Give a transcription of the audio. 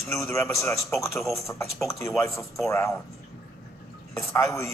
Knew the Rebbe said, I spoke to your wife for 4 hours. If I were